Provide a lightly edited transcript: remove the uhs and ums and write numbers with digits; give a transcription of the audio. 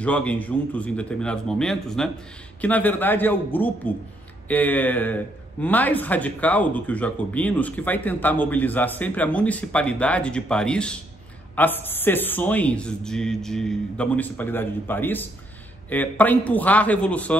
Joguem juntos em determinados momentos, né? Que na verdade é o grupo mais radical do que os jacobinos, que vai tentar mobilizar sempre a municipalidade de Paris, as seções da municipalidade de Paris, para empurrar a revolução.